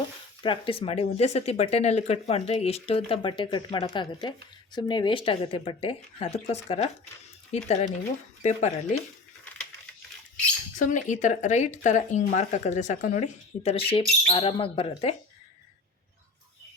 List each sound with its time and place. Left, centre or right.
0.4 s speech: left
10.8 s speech: left